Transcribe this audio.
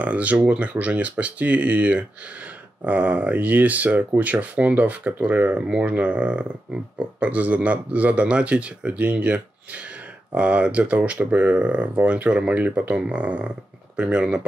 Животных уже не спасти, и есть куча фондов, которые можно задонатить деньги для того, чтобы волонтеры могли потом, к примеру, на